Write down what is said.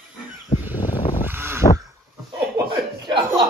Oh my God.